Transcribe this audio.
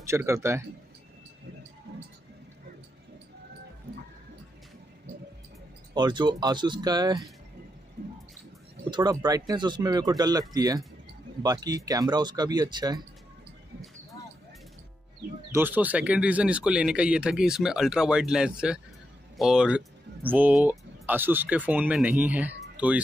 Capture करता है। और जो आसूस का है वो थोड़ा ब्राइटनेस उसमें मेरे को डल लगती है, बाकी कैमरा उसका भी अच्छा है। दोस्तों सेकंड रीज़न इसको लेने का ये था कि इसमें ultra wide lens है और वो आसूस के फ़ोन में नहीं है, तो।